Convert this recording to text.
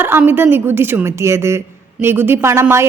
അമിത നികുതി ചുമത്തിയത്. നികുതി പണമായി.